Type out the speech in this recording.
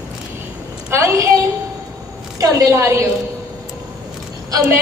Ángel Candelario, a